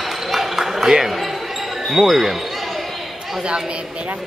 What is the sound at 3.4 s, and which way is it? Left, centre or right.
Speech, right.